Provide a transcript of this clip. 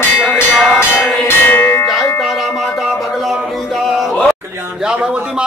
जयकारा माता बगलामुखी दा। जय भगवती।